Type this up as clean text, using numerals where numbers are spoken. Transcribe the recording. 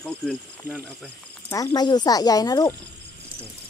เขาคืนนั่นเอาไป มาอยู่สระใหญ่นะลูก